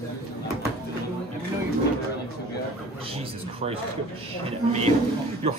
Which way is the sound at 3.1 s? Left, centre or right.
Centre.